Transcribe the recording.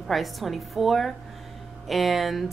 Price 24, and